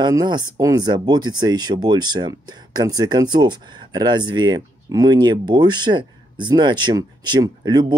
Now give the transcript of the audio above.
О нас Он заботится еще больше. В конце концов, разве мы не больше значим, чем любой